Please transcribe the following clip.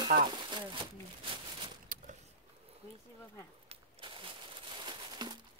ภาพ เออ ปุ๋ยชีวภาพ